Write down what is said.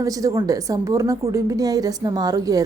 വെച്ചതുകൊണ്ട് സമ്പൂർണ്ണ കുടുംബിനിയായി രസ്ന മാറുകയായിരുന്നു.